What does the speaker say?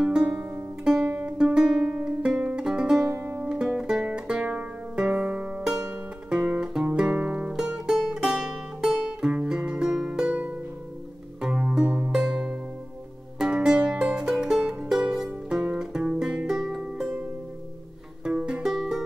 (no speech)